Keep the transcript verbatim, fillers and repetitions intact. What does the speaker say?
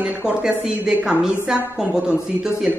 El corte así de camisa con botoncitos y el